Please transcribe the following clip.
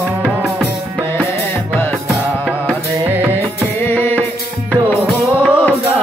में बसा लेंगे जो होगा।